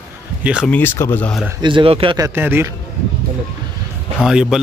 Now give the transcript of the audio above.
ये खमीस का बाज़ार है। इस जगह क्या कहते हैं अदील? हाँ, ये।